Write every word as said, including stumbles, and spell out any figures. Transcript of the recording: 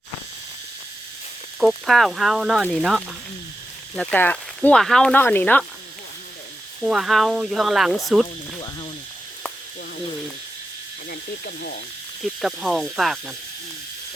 กกผ้าวเฮาเนาะนี่เนาะ แล้วก็หัวเฮาเนาะอันนี้เนาะ หัวเฮาอยู่ข้างหลังสุด หัวเฮานี่ หัวเฮา อืม อันนั้นติดกับห้อง ติดกับห้องฝากนั่น อืม